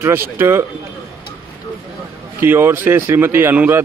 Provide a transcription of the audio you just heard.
Trust की ओर से श्रीमती अनुराधा।